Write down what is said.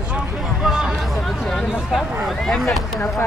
נפל.